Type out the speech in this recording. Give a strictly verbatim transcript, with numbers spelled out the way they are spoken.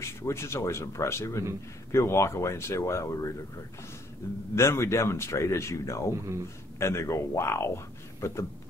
Which is always impressive, and mm-hmm. people walk away and say, well, that was really good. Then we demonstrate, as you know, mm-hmm. and they go, wow. But the